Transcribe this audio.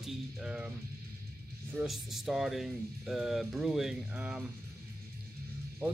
First starting brewing. Well,